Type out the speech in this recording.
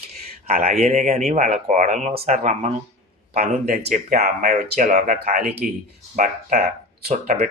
అలాగేలే కానీ వాళ్ళ కోడలను ఒకసారి రమ్మను, పనుందని చెప్పి ఆ అమ్మాయి వచ్చేలోగా కాలికి బట్ట.